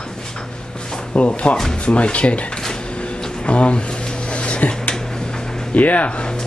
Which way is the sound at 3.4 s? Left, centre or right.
Left.